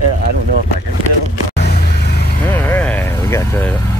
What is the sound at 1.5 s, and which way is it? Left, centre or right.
Vehicle, left.